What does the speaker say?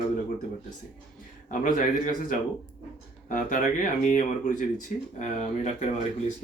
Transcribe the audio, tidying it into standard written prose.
খেলাধুলা করতে পারতেছে। আমরা জাহিদের কাছে যাব। তার আগে আমি আমার পরিচয় দিচ্ছি। আমি ডাক্তার আরিফুল ইসলাম।